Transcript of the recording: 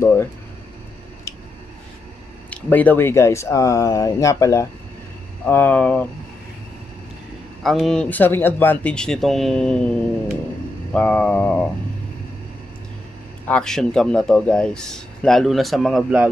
Door. By the way guys, nga pala, ang isa ring advantage nitong action cam na to guys, lalo na sa mga vlog.